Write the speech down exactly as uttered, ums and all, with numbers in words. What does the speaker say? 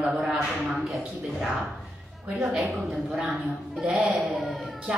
Lavorato, ma anche a chi vedrà, quello che è il contemporaneo, ed è chiaro.